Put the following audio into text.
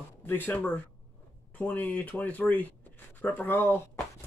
December 2023 Prepper Haul.